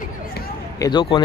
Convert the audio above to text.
Et donc on